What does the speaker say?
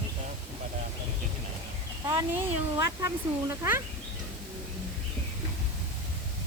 ครับคุณปาดาตอนนี้อยู่ที่ไหนครับ ตอนนี้อยู่วัดถ้ำสูงนะคะ